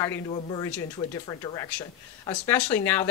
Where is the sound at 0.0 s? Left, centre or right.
Centre.